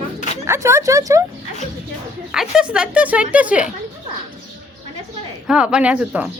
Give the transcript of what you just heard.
আচ্ছা আচ্ছা আচ্ছা, আইতেছে আইতেছে আইতেছে। হ্যাঁ, পানি আছে তো।